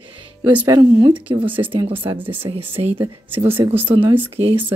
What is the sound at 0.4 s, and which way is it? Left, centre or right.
Speech, centre.